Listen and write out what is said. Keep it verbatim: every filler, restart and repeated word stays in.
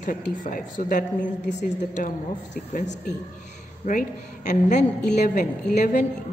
thirty-five. So that means this is the term of sequence A, right? And then eleven, eleven.